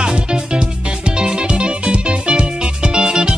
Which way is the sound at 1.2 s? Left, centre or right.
Right.